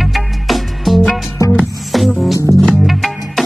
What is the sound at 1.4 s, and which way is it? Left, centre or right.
Music, left.